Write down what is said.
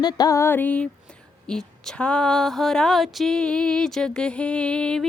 तारी. इच्छा हराची जग हे.